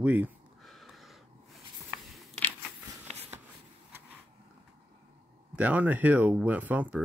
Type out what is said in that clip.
Wee. Down the hill went Thumper.